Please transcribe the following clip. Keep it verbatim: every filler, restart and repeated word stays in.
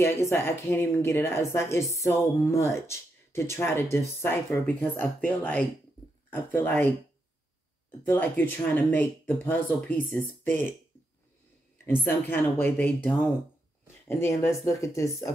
I guess I, I can't even get it out. It's like it's so much to try to decipher because I feel like, I feel like, I feel like you're trying to make the puzzle pieces fit in some kind of way they don't. And then let's look at this.